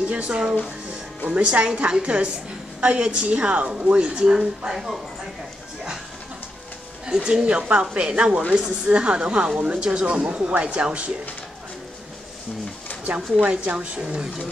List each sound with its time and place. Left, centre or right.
0.1 s speech: right
7.1 s speech: centre
7.4 s speech: right
13.0 s speech: right